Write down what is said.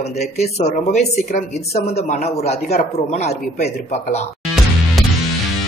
வந்திருக்கு. ஸோ ரொம்பவே சீக்கிரம் இது சம்பந்தமான ஒரு அதிகாரப்பூர்வமான அறிவிப்பை எதிர்பார்க்கலாம்.